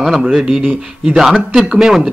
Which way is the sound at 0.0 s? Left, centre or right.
Centre.